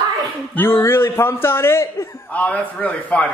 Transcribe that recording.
You were really pumped on it? Oh, that's really fun.